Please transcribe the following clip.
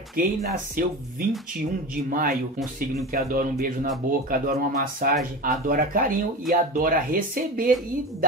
Quem nasceu 21 de maio, um signo que adora um beijo na boca, adora uma massagem, adora carinho e adora receber e dar.